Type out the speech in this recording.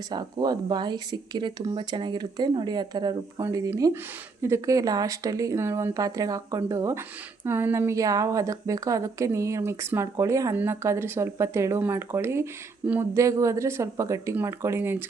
ಸಾಕು. ಅದು ಬಾಯಿಗೆ ಸಿಕ್ಕಿದ್ರೆ ತುಂಬ ಚೆನ್ನಾಗಿರುತ್ತೆ. ನೋಡಿ, ಆ ಥರ ರುಬ್ಕೊಂಡಿದ್ದೀನಿ. ಇದಕ್ಕೆ ಲಾಸ್ಟಲ್ಲಿ ಒಂದು ಪಾತ್ರೆಗೆ ಹಾಕ್ಕೊಂಡು ನಮಗೆ ಯಾವ ಹದಕ್ಕೆ ಬೇಕೋ ಅದಕ್ಕೆ ನೀರು ಮಿಕ್ಸ್ ಮಾಡ್ಕೊಳ್ಳಿ. ಅನ್ನಕ್ಕಾದರೆ ಸ್ವಲ್ಪ ತೆಳು ಮಾಡ್ಕೊಳ್ಳಿ, ಮುದ್ದೆಗೂ ಆದರೆ ಸ್ವಲ್ಪ ಗಟ್ಟಿಗೆ ಮಾಡ್ಕೊಳ್ಳಿ. ನೆಂಚ್ಕೊಂಡು.